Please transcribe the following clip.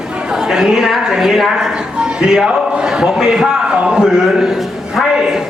อย่างนี้นะ อย่างนี้นะ เดี๋ยวผมมีผ้าสองผืนให้